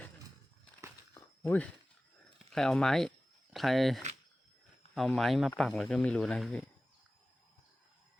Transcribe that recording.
อุ้ย ใครเอาไม้มาปักไว้ก็ไม่รู้นะพี่